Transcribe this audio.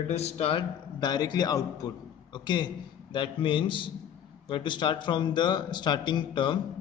To start directly output. Okay, that means we have to start from the starting term.